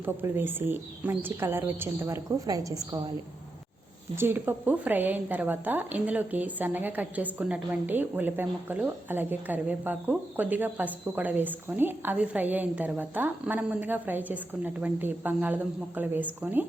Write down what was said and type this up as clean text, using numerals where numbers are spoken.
పప్పులు వేసి మంచి కలర్ వచ్చేంత వరకు ఫ్రై చేసుకోవాలి. జీడిపప్పు ఫ్రై అయిన తర్వాత ఇందులోకి సన్నగా కట్ చేసుకున్నటువంటి ఉల్లిపాయ ముక్కలు, అలాగే కరివేపాకు, కొద్దిగా పసుపు కూడా వేసుకొని అవి ఫ్రై అయిన తర్వాత మనం ముందుగా ఫ్రై చేసుకున్నటువంటి బంగాళదుంప ముక్కలు వేసుకొని.